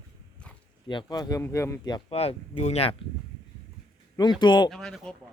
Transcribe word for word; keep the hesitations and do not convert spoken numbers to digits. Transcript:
เปียกว่าเฮิมเฮิมเปียกว่าอยู่ยาก ลุงตู่ ยังไม่ได้ครบบ่